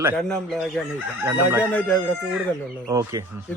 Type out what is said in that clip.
രണ്ടും black and white. Black and white ഇവിടെ കൂടുതലുള്ളത്. ഓക്കെ.